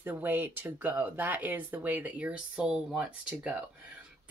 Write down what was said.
The way to go. That is the way that your soul wants to go.